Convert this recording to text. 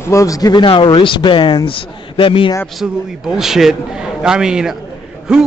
Loves giving out wristbands that mean absolutely bullshit. I mean, who